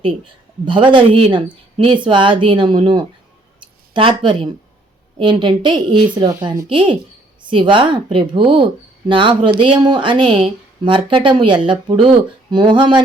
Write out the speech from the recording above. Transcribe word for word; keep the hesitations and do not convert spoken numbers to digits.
భవదధీనం నీ స్వాధీనమును. తాత్పర్యం ఏంటంటే ఈ శ్లోకానికి, శివ ప్రభు, నా హృదయము అనే మర్కటము ఎల్లప్పుడూ మోహమనే.